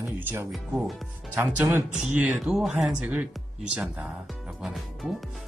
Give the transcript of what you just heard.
유지하고 있고, 장점은 뒤에도 하얀색을 유지한다 라고 하는 거고,